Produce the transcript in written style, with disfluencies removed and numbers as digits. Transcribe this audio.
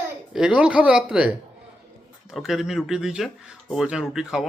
Egg roll খাবে রাত্রে? ওকে রিমি রুটি দিয়েছে, ও বলছে আমি রুটি খাবো।